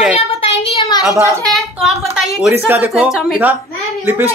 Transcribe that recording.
बताएंगी, हमारे जज है, तो आप बताइए। और इसका देखो, दिखा लिपस्टिक।